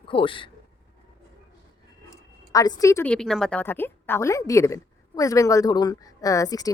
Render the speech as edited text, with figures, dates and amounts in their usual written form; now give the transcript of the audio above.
ঘোষ। আর স্ত্রী যদি epic number দেওয়া থাকে তাহলে দিয়ে দেবেন। ওয়েস্ট বেঙ্গল ধরুন 16।